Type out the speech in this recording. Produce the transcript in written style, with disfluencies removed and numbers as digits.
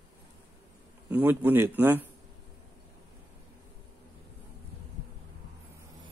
Muito bonito, né?